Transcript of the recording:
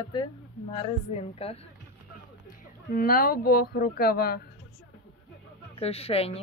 На резинках. На обох рукавах кишені.